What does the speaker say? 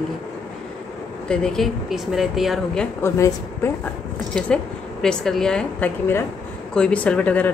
तो देखिए पीस मेरा तैयार हो गया और मैंने इस पर अच्छे से प्रेस कर लिया है ताकि मेरा कोई भी सलवट वगैरह।